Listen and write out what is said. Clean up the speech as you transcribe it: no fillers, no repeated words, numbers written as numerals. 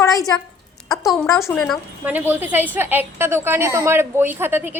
করাই যাক, আর তোমরাও শুনে নাও। মানে বলতে চাইছো একটা দোকানে তোমার বই খাতা থেকে।